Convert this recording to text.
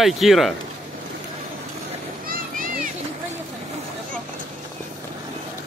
Кира. Мы еще не проехали.